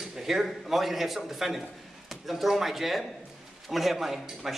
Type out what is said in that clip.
Here, I'm always going to have something defending. As I'm throwing my jab, I'm going to have my